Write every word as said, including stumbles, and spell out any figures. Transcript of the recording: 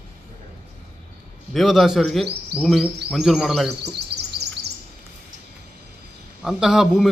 ದೇವದಾಸಿಯರಿಗೆ ಭೂಮಿ ಮಂಜೂರು ಮಾಡಲಾಗಿತ್ತು. ಅಂತಹ ಭೂಮಿ.